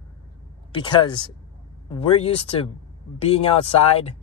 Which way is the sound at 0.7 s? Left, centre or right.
Centre.